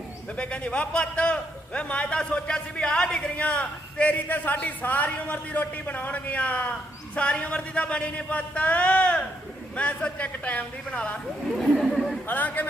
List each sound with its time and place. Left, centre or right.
0.3 s a man's voice: centre
11.5 s speech: centre
12.3 s a man's voice: left